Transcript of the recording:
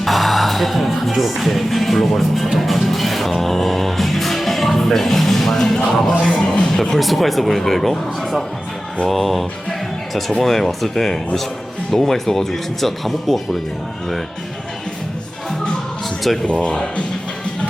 케이터링 단조롭게 글로벌에서 가져가서. 아. 근데 정말 다 맛있어요. 벌써 맛있어 보이는데 이거? 식사하고 가세요. 와, 제가 저번에 왔을 때 이게 너무 맛있어가지고 진짜 다 먹고 갔거든요. 근데 진짜 이쁘다.